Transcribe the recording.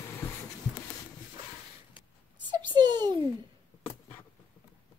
Tsum Tsum.